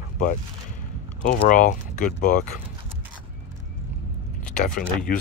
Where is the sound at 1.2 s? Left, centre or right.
Left.